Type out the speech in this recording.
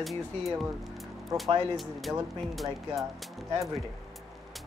As you see, our profile is developing like every day.